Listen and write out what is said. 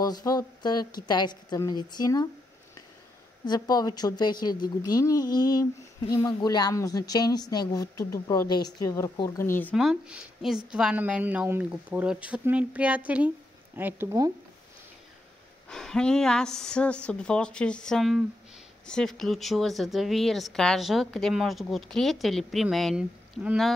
От китайската медицина за повече от 2000 години и има голямо значение с неговото добро действие върху организма. И затова на мен много ми го поръчват, мили приятели. Ето го. И аз с удоволствие съм се включила, за да ви разкажа къде може да го откриете или при мен. На